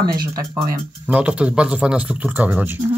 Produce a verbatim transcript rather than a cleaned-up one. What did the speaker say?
Że tak powiem. No to wtedy bardzo fajna strukturka wychodzi. Mhm.